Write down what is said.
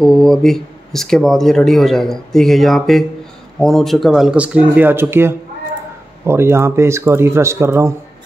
तो अभी इसके बाद ये रेडी हो जाएगा। ठीक है, यहाँ पे ऑन हो चुका है, welcome screen भी आ चुकी है और यहाँ पे इसको रिफ़्रेश कर रहा हूँ।